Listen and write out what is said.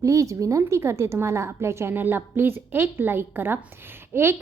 Please विनंती करते तुम्हाला, आपल्या चॅनलला प्लीज एक लाईक करा. एक.